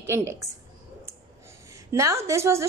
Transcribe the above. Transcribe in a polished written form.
Index. Now this was the